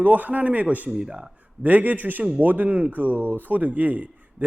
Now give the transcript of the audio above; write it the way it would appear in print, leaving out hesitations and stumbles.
하나님의 것입니다. 내게 주신 모든 그 소득이